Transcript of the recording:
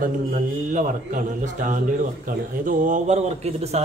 നല്ല വർക്കാണ്, നല്ല സ്റ്റാൻഡേർഡ് വർക്കാണ്. അതായത് ഓവർ വർക്ക് ചെയ്തിട്ട്.